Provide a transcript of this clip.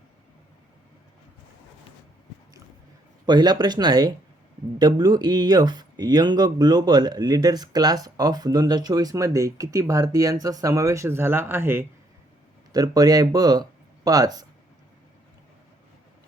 पहिला प्रश्न आहे, WEF Young Global Leaders Class of 2024मध्ये किती भारतीयांचा समावेश झाला आहे? तर पर्याय ब 5.